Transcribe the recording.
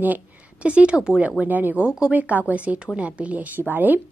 နဲ့ပစ္စည်းထုတ်ပိုးတဲ့ဝန်ထမ်းတွေကိုကိုဗစ်ကာကွယ်ဆေးထိုးနှံပေးလျက်ရှိပါတယ်။